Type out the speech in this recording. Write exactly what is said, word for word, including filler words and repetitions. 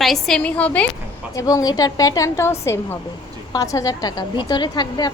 Price সেমই হবে এবং এটার প্যাটার্নটাও সেম হবে, পাঁচ হাজার টাকা। ভিতরে থাকবে।